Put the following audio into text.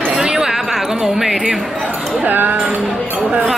仲以為阿爸個冇味添。好食啊，好香。